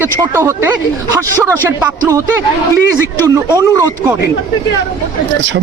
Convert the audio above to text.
ছোট হতে, হাস্যরসের পাত্র হতে প্লিজ একটু অনুরোধ করেন। আচ্ছা।